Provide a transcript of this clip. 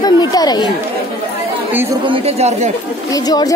Metre है ये। 30 रुपये मीटर जॉर्जेट। ये जॉर्जेट।